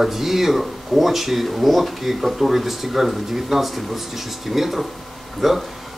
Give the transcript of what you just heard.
Ладьи, кочи, лодки, которые достигали до 19-26 метров, да?